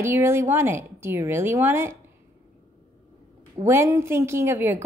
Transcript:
Do you really want it? Do you really want it? When thinking of your